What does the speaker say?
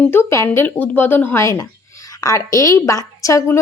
কিন্তু প্যান্ডেল উদ্বোধন হয় না। আর এই বাচ্চাগুলো।